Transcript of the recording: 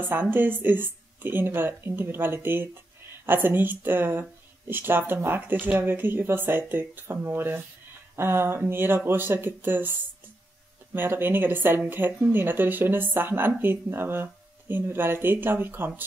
Interessant ist, ist die Individualität. Also nicht, ich glaube, der Markt ist ja wirklich übersättigt von Mode. In jeder Großstadt gibt es mehr oder weniger dieselben Ketten, die natürlich schöne Sachen anbieten, aber die Individualität, glaube ich, kommt.